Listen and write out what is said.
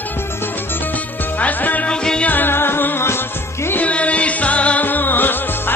Esmer bugün yaramış, kileri sarmış.